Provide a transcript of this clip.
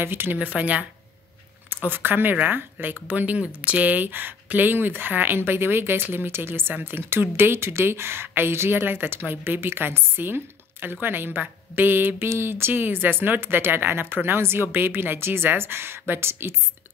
Vitu nimefanya off camera, like bonding with Jay, playing with her. And by the way, guys, let me tell you something. Today I realized that my baby can sing. Alikuwa anaimba "Baby Jesus", not that ana pronounce your baby na Jesus, but it's